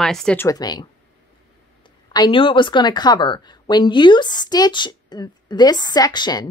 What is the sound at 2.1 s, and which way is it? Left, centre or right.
A woman's voice, centre.